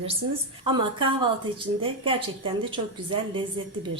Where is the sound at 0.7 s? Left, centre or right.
Centre.